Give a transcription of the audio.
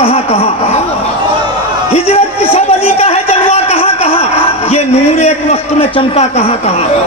कहाँ कहाँ, हिजरत की सब अली का है जलवा कहाँ कहाँ, ये नूर एक वक्त में चमका कहाँ कहाँ।